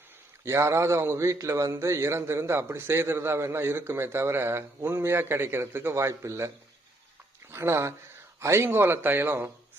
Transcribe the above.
யாராவது அவங்க வீட்டில் வந்து இறந்திருந்து அப்படி செய்திருந்தா வேணா இருக்குமே தவிர உண்மையாக கிடைக்கிறதுக்கு வாய்ப்பு இல்லை. ஆனால் ஐங்கோல தைலம்.